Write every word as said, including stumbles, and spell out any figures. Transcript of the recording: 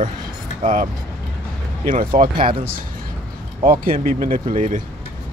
Um, you know, thought patterns all can be manipulated.